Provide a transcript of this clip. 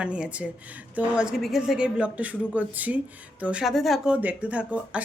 বানিয়েছে। তো আজকে বিকেল থেকে ব্লগটা শুরু করছি, তো সাথে থাকো, দেখতে থাকো।